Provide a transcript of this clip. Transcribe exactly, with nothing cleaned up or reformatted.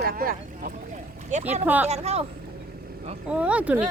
เก็บ เห็ดเพาะ แกงเข้า โอ้ยตัวนี้